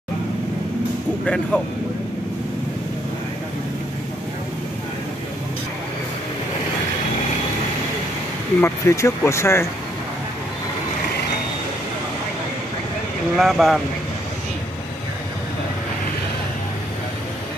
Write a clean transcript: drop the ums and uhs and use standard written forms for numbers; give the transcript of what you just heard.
Cụm đèn hậu. Mặt phía trước của xe. La bàn.